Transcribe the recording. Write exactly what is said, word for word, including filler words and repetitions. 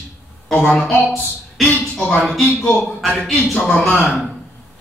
Of an ox, each of an eagle, and each of a man.